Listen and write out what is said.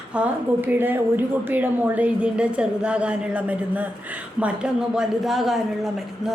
ആ കുപ്പിയുടെ ഒരു കുപ്പിയുടെ മുകളിൽ എഴുതിയിട്ടുണ്ട് ചെറുതാകാനുള്ള മരുന്ന്, മറ്റൊന്ന് വലുതാകാനുള്ള മരുന്ന്.